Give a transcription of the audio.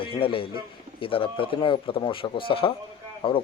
ಹಿನ್ನೆಲೆಯಲ್ಲಿ ಇದರ ಪ್ರತಿಮೆ ಪ್ರಥಮ ವರ್ಷಕ್ಕೂ ಸಹ ಅವರು.